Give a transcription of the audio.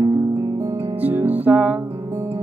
2000.